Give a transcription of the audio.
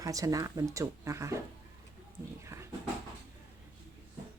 ภาชนะบรรจุนะคะ นี่ค่ะ